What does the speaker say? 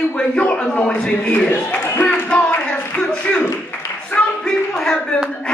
Where your anointing is, where God has put you. Some people have been.